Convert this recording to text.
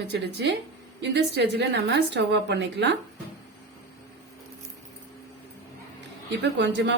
வச்சிடுச்சு. இந்த ஸ்டேஜில் நம்ம ஸ்டவ் ஆஃப் பண்ணிக்கலாம். இப்போ கொஞ்சமாக